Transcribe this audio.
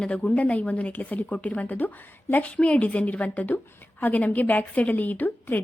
ಗುಂಡನ್ನ ಈ ಒಂದು ನೆಕ್ಲೆಸ್ ಅಲ್ಲಿ ಕೊಟ್ಟಿರುವಂತದ್ದು. ಲಕ್ಷ್ಮಿಯ ಡಿಸೈನ್ ಇರುವಂತದ್ದು. ಹಾಗೆ ನಮಗೆ ಬ್ಯಾಕ್ ಸೈಡ್ ಅಲ್ಲಿ ಇದು ಥ್ರೆಡ್.